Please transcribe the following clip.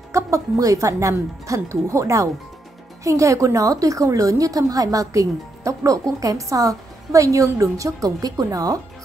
Cấp bậc 10 vạn năm, thần thú hộ đảo. Hình thể của nó tuy không lớn như Thâm Hải Ma Kình, tốc độ cũng kém xa, vậy nhưng đứng trước công kích của nó,